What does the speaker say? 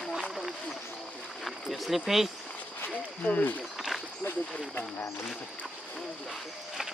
You sleepy?